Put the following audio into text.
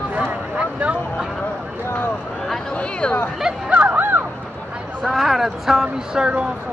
I know. I know you. Let's go home. So I had a Tommy shirt on for.